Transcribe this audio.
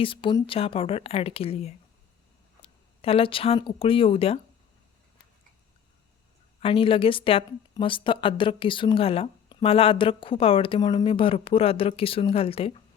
Teaspoon चहा powder add केली आहे. त्याला छान उकळी येऊ द्या आणि लगेच त्यात मस्त अद्रक किसून घाला. मला अद्रक खूप आवडते म्हणून मी भरपूर अद्रक किसून घालते.